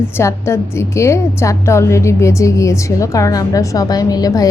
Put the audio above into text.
4টার দিকে, 4টা অলরেডি বেজে গিয়েছিল, কারণ আমরা সবাই মিলে ভাই।